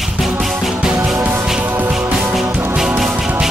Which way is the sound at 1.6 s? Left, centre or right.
Right.